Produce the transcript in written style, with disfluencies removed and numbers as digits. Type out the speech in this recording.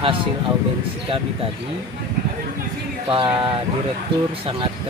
Hasil audiensi kami tadi, Pak Direktur sangat.